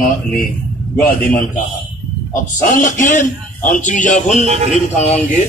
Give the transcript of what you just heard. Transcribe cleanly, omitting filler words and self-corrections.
Ine ua demand ka·aha. Apsan dake an·ching iakon re·mikkanganggen.